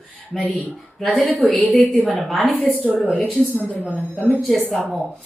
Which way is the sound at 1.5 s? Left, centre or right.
Left.